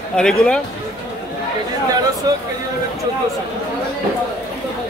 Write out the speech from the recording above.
আর এগুলা? KG 1300, KG 1400।